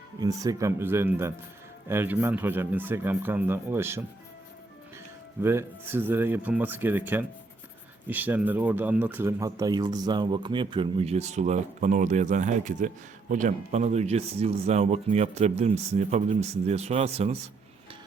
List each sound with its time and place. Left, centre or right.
0.2 s speech: centre
5.4 s speech: centre